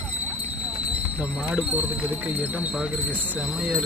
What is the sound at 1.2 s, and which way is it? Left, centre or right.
Speech, right.